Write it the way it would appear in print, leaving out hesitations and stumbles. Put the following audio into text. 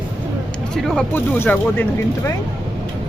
Серега подужав один глінтвейн.